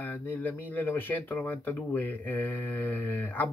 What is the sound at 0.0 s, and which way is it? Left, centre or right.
Speech, left.